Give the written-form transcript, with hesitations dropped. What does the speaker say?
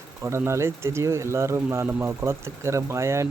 கொடைனாலே தெரியும் எல்லாரும். நம்ம குளத்துக்கரை மாயாண்டி.